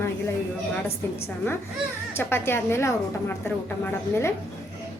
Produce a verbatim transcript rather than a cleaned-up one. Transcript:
ಆಗಿಲ್ಲ, ಇವಾಗ ಮಾಡಿಸ್ತೀನಿ ಚಾನ. ಚಪಾತಿ ಆದಮೇಲೆ ಅವ್ರು ಊಟ ಮಾಡ್ತಾರೆ. ಊಟ ಮಾಡಾದ್ಮೇಲೆ.